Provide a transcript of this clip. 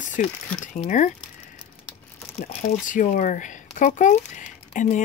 Soup container. It holds your cocoa, and then